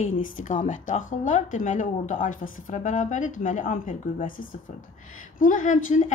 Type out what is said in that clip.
Eyni istiqamətdə axırlar. Deməli, orada alfa sıfıra bərabərdir. Deməli, amper qüvvəsi sıfırdır. Bunu həmçinin